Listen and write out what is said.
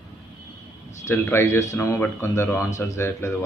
Still try చేస్తున్నాము, but కొందరు answers చేయట్లేదు.